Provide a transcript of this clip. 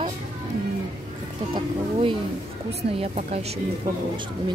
Как-то такой вкусный я пока еще не пробовала, чтобы.